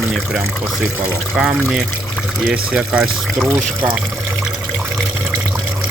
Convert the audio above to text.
Прям посипало камні, є якась стружка.